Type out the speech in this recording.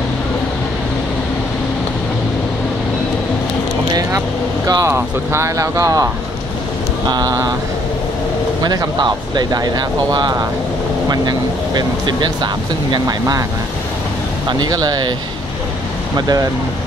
โอเคครับ ก็สุดท้ายแล้วก็ ไม่ได้คำตอบใดๆนะฮะเพราะว่า มันยังเป็น Symbian 3 ซึ่งยังใหม่มากนะ ตอนนี้ก็เลย มาเดิน